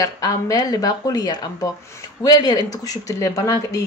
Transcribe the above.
Meel baaquli yar amba weel yar inta ku shubtid lee banaanka dhigi.